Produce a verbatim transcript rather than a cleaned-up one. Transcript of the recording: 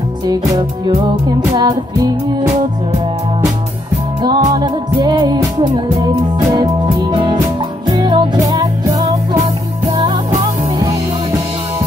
Take up yoke and plow the fields around. Gone are the days when the lady said, please, Little Jack Jones, won't you come home to me?